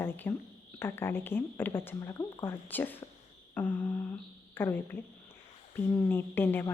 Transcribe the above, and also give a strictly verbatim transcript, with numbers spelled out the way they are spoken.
ചതയ്ക്കും. തക്കാളിക്കയും ഒരു പച്ചമുളകും കുറച്ച് കറിവേപ്പിലയും. പിന്നെ ഇട്ടെന്റെ.